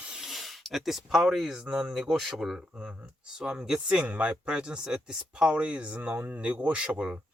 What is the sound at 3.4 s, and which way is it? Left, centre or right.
Speech, centre.